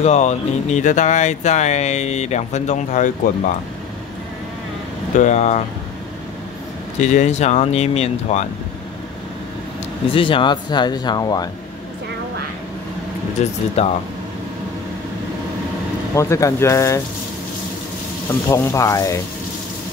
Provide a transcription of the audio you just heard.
这个哦，你的大概在2分钟才会滚吧？对啊，姐姐你想要捏面团，你是想要吃还是想要玩？想要玩。我就知道，哇，这感觉很澎湃欸。